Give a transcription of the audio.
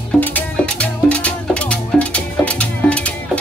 Venite volando, vení, vení, vení.